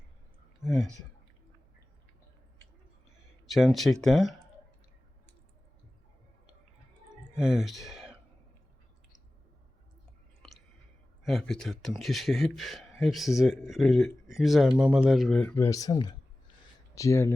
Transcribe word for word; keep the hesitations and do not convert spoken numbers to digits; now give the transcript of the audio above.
Evet. Canı çekti ha? Evet. Afiyet attım. Keşke hep hep size böyle güzel mamalar ver, versem de ciğerler.